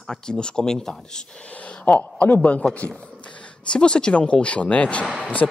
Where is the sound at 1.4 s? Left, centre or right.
Left.